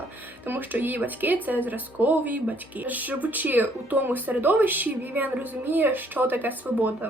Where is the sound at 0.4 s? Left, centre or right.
Right.